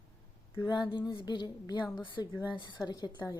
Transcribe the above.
Güvendiğiniz biri bir anda size güvensiz hareketler